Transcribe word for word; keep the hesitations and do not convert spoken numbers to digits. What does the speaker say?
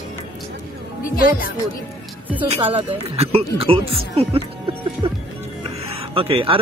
Hindi niya alam. Goat's food. Caesar salad eh. Goat, goat's food. Okay, out.